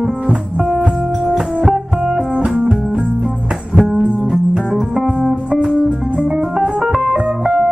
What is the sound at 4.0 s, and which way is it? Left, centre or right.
Music, right.